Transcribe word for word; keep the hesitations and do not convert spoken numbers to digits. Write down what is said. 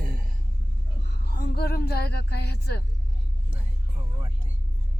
गरम झालं का काय ह्याचं? नाही हो, वाटते.